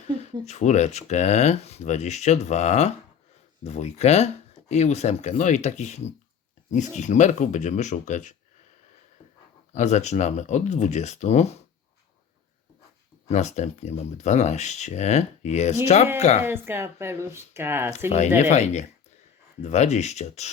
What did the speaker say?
Czwóreczkę, 22, dwójkę i ósemkę. No i takich niskich numerków będziemy szukać. A zaczynamy od 20. Następnie mamy 12. Jest czapka. Jest kapeluszka. Fajnie, fajnie. 23.